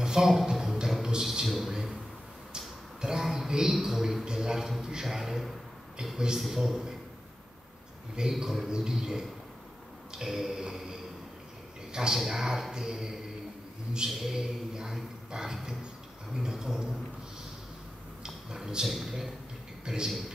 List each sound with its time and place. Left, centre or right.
0.0 s a sound: centre
6.1 s speech: centre
6.4 s speech: centre
8.2 s speech: centre
10.1 s mantra: centre
11.9 s a man's voice: centre
18.2 s a sound: centre
18.9 s a man's voice: centre
19.8 s a man's voice: centre
20.1 s a man's voice: centre